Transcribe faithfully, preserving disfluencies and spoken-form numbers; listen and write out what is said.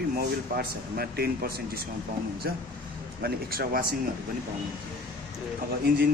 Mobil पार्ट्सहरूमा ten percent discount पाउनुहुन्छ अनि extra वासिङहरू पनि पाउनुहुन्छ। अब इन्जिन।